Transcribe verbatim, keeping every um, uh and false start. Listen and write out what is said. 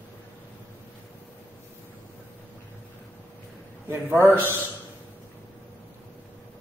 In verse